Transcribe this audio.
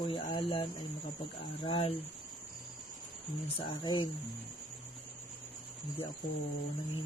Kuya Alan ay makapag-aral. Yun sa akin. Hindi ako nanghihingi.